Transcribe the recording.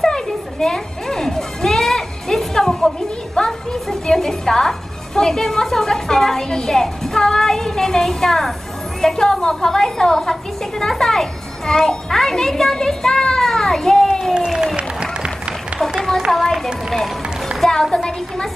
歳ですね。うん。ねえ。で、しかもこうミニワンピースっていうんですか、とっても小学生らしくて可愛いね、めいちゃん。じゃあ今日も可愛さを発揮してください。はい。はい、めいちゃんでした。イエーイ。とても可愛いですね。じゃあお隣行きましょう。